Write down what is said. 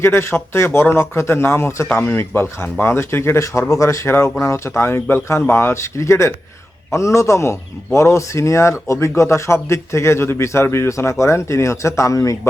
ক্রিকেটের সবথেকে বড় নক্ষত্রের নাম হচ্ছে তামিম ইকবাল খান। বাংলাদেশ ক্রিকেটের সর্বকালের সেরা ওপেনার হচ্ছে তামিম ইকবাল খান। বাংলাদেশ ক্রিকেটের অন্যতম বড় সিনিয়র অভিজ্ঞতা সব দিক থেকে যদি বিচার বিবেচনা করেন, তিনি হচ্ছে তামিম ইকবাল।